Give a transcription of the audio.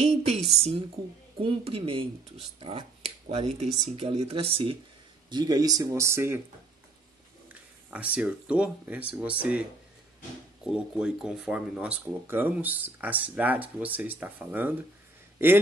45 cumprimentos, tá? 45 é a letra C. Diga aí se você acertou, né? Se você colocou aí conforme nós colocamos, a cidade que você está falando.